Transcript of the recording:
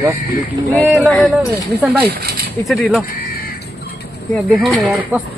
ए ल ल ल निशान भाइ, एकचोटि ल त्यहाँ देखाउन यार। कस्तो।